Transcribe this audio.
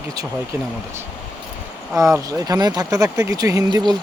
কিছু হয় কিনা আমাদের। আর এখানে থাকতে থাকতে কিছু হিন্দি বলতে।